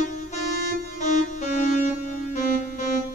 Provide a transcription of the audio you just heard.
(no speech)